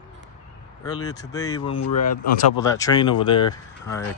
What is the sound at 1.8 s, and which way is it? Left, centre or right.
Speech, left.